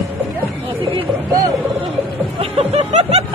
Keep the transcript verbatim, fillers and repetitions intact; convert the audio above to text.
Oh, sige, go.